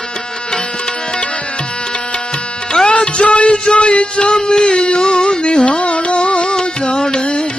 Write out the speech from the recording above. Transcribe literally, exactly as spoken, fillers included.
આ જોઈ જોઈ જમિયું નિહાળો જાડે.